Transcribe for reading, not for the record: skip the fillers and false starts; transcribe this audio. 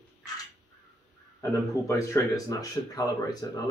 And then pull both triggers, and that should calibrate it. Now